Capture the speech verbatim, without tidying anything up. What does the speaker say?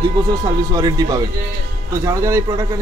দুই বছর service warranty পাবেন। তো যারা যারা এই প্রোডাক্টটা।